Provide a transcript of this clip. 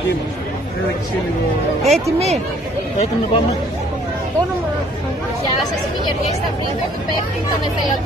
Έτοιμοι. Έτοιμοι, πάμε. Γεια σας, είμαι η Γεωργία Σταυρίδου, είμαι υπεύθυνη των εθελοντών.